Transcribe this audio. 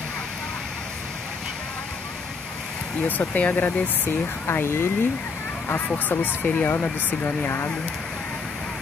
E eu só tenho a agradecer a ele, a força luciferiana do Cigano Iago.